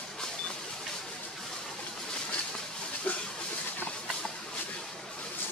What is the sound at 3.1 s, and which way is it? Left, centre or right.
Train, left.